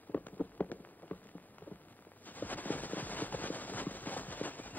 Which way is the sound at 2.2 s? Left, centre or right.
Left.